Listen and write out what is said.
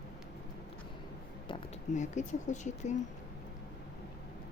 Так, тут моя киця хоче йти.